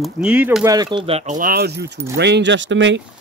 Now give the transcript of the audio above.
Need a reticle that allows you to range estimate.